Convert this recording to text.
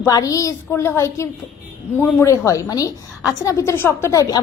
বাড়িয়ে ইউজ করলে হয় কি মুড়মুড়ে হয়, মানে আছে না ভিতরে শক্ত টাইপ।